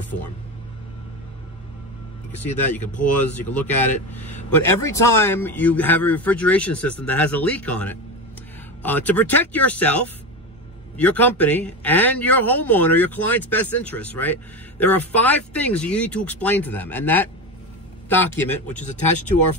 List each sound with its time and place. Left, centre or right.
3.3 s a man's voice: centre
18.7 s speech: left